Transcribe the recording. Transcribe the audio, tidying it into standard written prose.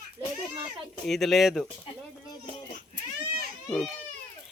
ఇది లేదు.